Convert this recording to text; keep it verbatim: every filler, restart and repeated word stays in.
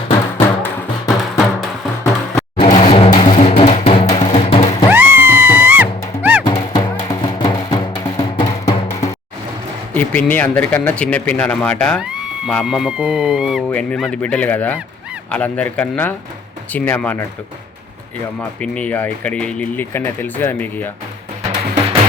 ఈ పిన్ని అందరికన్నా చిన్న పిన్ని అన్నమాట. మా అమ్మమ్మకు ఎనిమిది మంది బిడ్డలు కదా, వాళ్ళందరికన్నా చిన్న అమ్మ అన్నట్టు. ఇక మా పిన్ని ఇక ఇక్కడ ఇల్లు ఇక్కడనే తెలుసు కదా మీకు ఇక.